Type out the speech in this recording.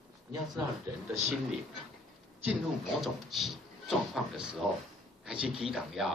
你要知道，人的心灵啊，进入某种状况的时候，开始激荡了。